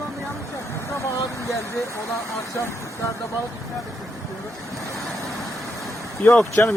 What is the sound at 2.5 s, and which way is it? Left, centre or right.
Speech, left.